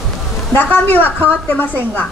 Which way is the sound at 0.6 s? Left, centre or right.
Left.